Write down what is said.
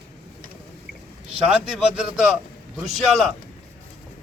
శాంతి భద్రత దృశ్యాల.